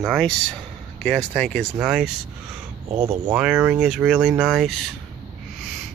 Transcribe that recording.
Nice. Gas tank is nice. All the wiring is really nice.